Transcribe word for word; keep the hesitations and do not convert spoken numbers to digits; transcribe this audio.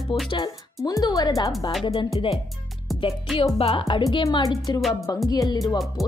Poster ಮುಂದುವರೆದ ಭಾಗದಂತಿದೆ. ವ್ಯಕ್ತಿಯೊಬ್ಬ ಅಡುಗೆ ಮಾಡುತ್ತಿರುವ ಭಂಗಿಯಲ್ಲಿರುವ.